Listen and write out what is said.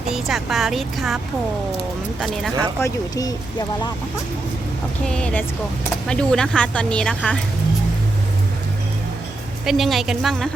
ดีจากปารีสครับผมตอนนี้นะคะก็อยู่ที่เยาวราชนะคะ โอเค let's go มาดูนะคะตอนนี้นะคะ เป็นยังไงกันบ้างนะคะ